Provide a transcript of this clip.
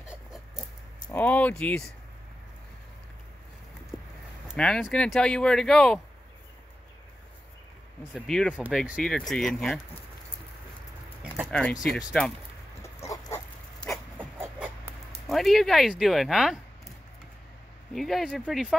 Oh, jeez. Man is going to tell you where to go. There's a beautiful big cedar tree in here. I mean, cedar stump. What are you guys doing, huh? You guys are pretty fun.